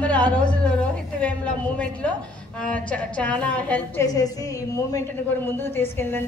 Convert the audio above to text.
ఆ రోజు రోహిత్ వేముల మూమెంట్లో చాలా హెల్ప్ చేసేసి ఈ మూమెంట్ని కూడా ముందుకు తీసుకెళ్ళినందుకు.